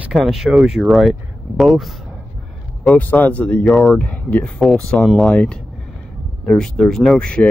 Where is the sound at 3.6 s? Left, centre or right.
Centre.